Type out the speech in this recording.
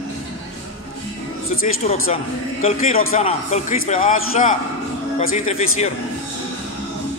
Să-ți ieși tu, Roxana. Călcâi, Roxana, călcâi spre așa, ca să intre fesierul.